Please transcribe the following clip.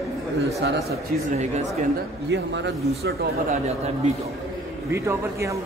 सारा सब चीज़ रहेगा इसके अंदर। ये हमारा दूसरा टॉवर आ जाता है B tower. B tower की हम